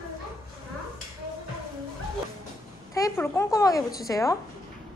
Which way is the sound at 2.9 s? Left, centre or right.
Centre.